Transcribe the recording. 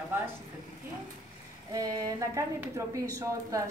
Βάση θετική. Να κάνει η Επιτροπή Ισότητας.